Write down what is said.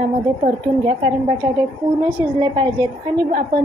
परतून घ्या, कारण बटाटे पूर्ण शिजले पाहिजेत आणि आपण.